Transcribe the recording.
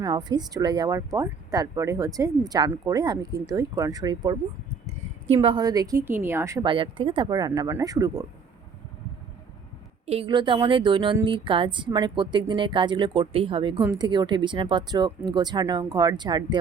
Office চলে যাওয়ার পর তারপরে হচ্ছে চান করে আমি কিন্তু ওই কোরআন শরীফ পড়বো, কিংবা হয়তো দেখি কী নিয়ে আসে বাজার থেকে, তারপর রান্নাবান্না শুরু করব। এইগুলো তো আমাদের দৈনন্দিন কাজ, মানে প্রত্যেক দিনের কাজ, এগুলো করতেই হবে। ঘুম থেকে উঠে বিছানাপত্র গোছানো, ঘর ঝাড় দেওয়া।